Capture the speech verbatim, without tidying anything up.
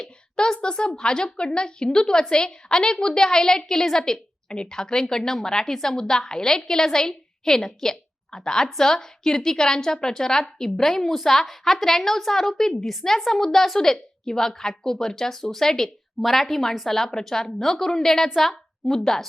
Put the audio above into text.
तस तसं भाजपकडनं हिंदुत्वाचे अनेक मुद्दे हायलाईट केले जातील आणि ठाकरेंकडनं मराठीचा मुद्दा हायलाईट केला जाईल, हे नक्की आहे. आता आजचं कीर्तिकरांच्या प्रचारात इब्राहिम मुसा हा त्र्याण्णवचा आरोपी दिसण्याचा मुद्दा असू देत किंवा घाटकोपरच्या सोसायटीत मराठी माणसाला प्रचार न करून देण्याचा मुद्दा असू.